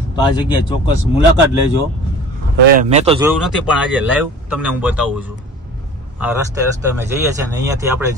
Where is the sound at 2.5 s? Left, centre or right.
Right.